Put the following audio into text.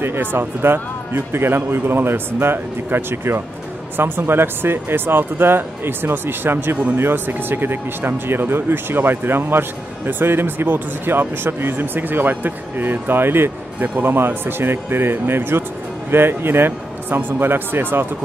S6'da yüklü gelen uygulamalar arasında dikkat çekiyor. Samsung Galaxy S6'da Exynos işlemci bulunuyor. 8 çekirdekli işlemci yer alıyor. 3 GB RAM var. Söylediğimiz gibi 32, 64 ve 128 GB'lık dahili depolama seçenekleri mevcut. Ve yine Samsung Galaxy S6